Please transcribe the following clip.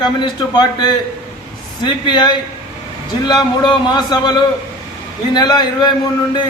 Communist party CPI జిల్లా మూడవ మహాసభలు ఈ నెల 23 నుండి.